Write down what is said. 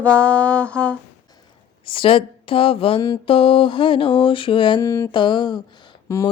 শ্রদ্ধাবন্তো হনুষ্যন্ত।